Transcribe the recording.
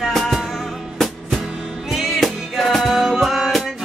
Niligawan.